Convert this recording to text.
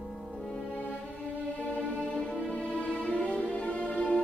(no speech)